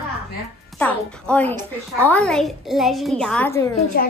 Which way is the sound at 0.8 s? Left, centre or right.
Centre.